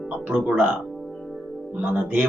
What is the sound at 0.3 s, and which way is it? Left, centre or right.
Speech, right.